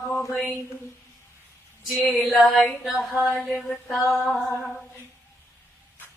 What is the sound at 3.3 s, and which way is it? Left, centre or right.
Mantra, centre.